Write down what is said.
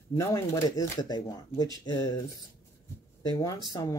Knowing what it is that they want, which is they want someone.